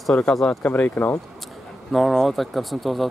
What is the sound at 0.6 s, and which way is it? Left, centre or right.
Speech, left.